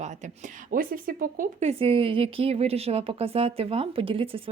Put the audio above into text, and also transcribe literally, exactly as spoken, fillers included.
Ось і всі покупки, які вирішила показати вам. Поділіться.